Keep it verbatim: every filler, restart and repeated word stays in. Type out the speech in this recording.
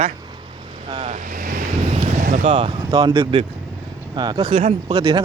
นะ อ่า แล้วก็ตอนดึกๆอ่าก็คือท่านปกติท่าน